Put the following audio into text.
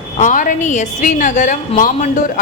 Arani SV Nagaram Mamandur.